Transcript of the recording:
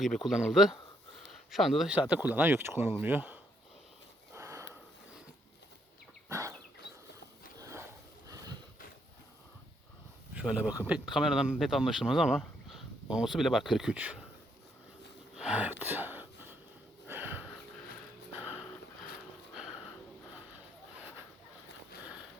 Gibi kullanıldı. Şu anda da zaten kullanan yok, hiç kullanılmıyor. Şöyle bakın, pek kameradan net anlaşılmaz ama olması bile bak 43. Evet.